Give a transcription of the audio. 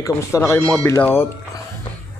Kamusta na kayo mga bilaot?